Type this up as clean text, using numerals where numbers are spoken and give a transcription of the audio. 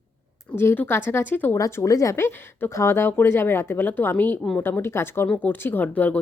যেহেতু কাছাকাছি তো ওরা চলে যাবে, তো খাওয়া দাওয়া করে যাবে রাতেরবেলা। তো আমি মোটামুটি কাজকর্ম করছি, ঘর দুয়ার।